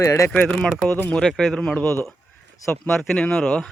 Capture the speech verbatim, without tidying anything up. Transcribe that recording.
ಎರಡು ಎಕರೆ ಇದ್ರೂ ಮಾಡ್ಕೋಬೋದು, ಮೂರು ಎಕರೆ ಇದ್ರೂ ಮಾಡ್ಬೋದು. ಸೊಪ್ಪು ಮಾರ್ತೀನಿ ಅನ್ನೋರು.